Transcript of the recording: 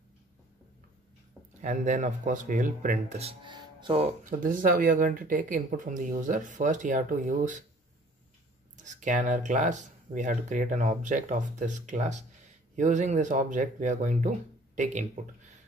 And then of course we will print this. So this is how we are going to take input from the user. First you have to use scanner class. We have to create an object of this class. Using this object we are going to take input.